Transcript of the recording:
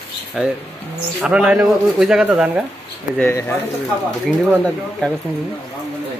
আপনার নাইলে ওই জায়গাতে যান গা, ওই যে বুকিং দিব, কাগজ নিয়ে।